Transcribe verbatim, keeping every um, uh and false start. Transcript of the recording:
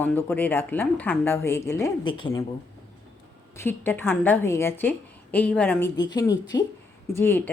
বন্ধ করে রাখলাম, ঠান্ডা হয়ে গেলে দেখে নেব। ক্ষীরটা ঠান্ডা হয়ে গেছে। এইবার আমি দেখে নিচ্ছি যে এটা।